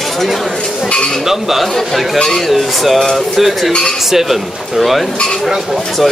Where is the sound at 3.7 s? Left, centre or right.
Left.